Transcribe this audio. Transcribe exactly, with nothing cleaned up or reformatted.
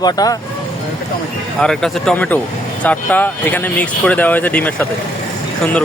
বাটা, আর একটা হচ্ছে টমেটো। চারটা এখানে মিক্সড করে দেওয়া হয়েছে ডিমের সাথে সুন্দর।